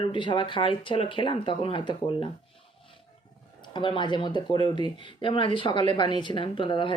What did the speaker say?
রুটি সবার খাওয়ার ইচ্ছা হলো খেলাম, তখন হয়তো করলাম। আবার মাঝে মধ্যে করেও দিই, যেমন আজ সকালে বানিয়েছিলাম, তোমার দাদাভাই।